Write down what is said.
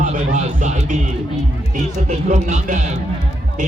ใบพายสายบีตีสตึกร่มน้ำแดง